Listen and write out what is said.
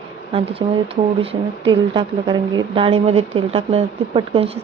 आणि त्याच्यामध्ये थोडंसं तेल टाकलं, कारण की डाळीमध्ये तेल टाकलं ती पटकन.